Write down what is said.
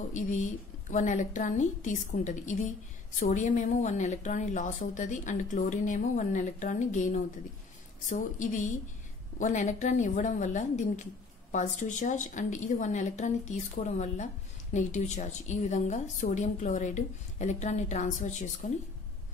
ఇది 1 ఎలక్ట్రాన్ని తీసుకుంటుంది. ఇది సోడియం ఏమో 1 ఎలక్ట్రాన్ని లాస్ అవుతుంది అండ్ క్లోరిన్ ఏమో 1 ఎలక్ట్రాన్ని గెయిన్ అవుతుంది. సో ఇది 1 ఎలక్ట్రాన్ని ఇవ్వడం వల్ల దీనికి positive charge and ఇది 1 ఎలక్ట్రాన్ని తీసుకోవడం వల్ల నెగిటివ్ ఛార్జ్. ఈ విధంగా సోడియం క్లోరైడ్ ఎలక్ట్రాన్ని ట్రాన్స్ఫర్ చేసుకొని.